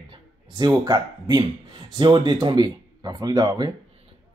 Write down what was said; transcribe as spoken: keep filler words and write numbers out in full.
zero kat, bim. zero de tonbe nan Florida, pa vre?